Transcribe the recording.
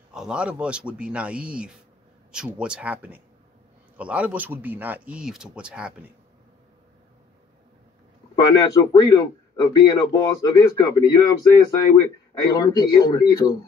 A lot of us would be naive to what's happening. A lot of us would be naive to what's happening. Financial freedom of being a boss of his company. You know what I'm saying? Same with ARP.